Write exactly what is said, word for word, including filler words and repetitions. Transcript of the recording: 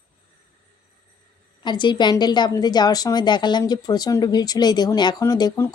আর যেই প্যান্ডেলটা আপনাদের যাওয়ার সময় দেখালাম যে প্রচণ্ড ভিড় ছিল, এই দেখুন এখনও দেখুন।